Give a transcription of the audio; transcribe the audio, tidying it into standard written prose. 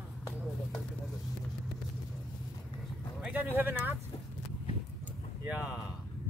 Maijan, you have a nut? Yeah.